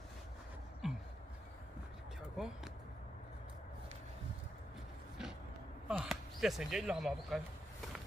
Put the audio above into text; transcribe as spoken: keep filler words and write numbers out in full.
음. 이렇게 하고, 아, 됐어. 이제 일로 한번 와볼까요?